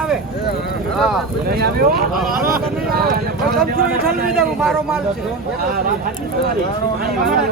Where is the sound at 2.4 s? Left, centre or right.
Right.